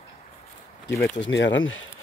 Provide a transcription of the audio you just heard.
Gehen wir etwas näher ran.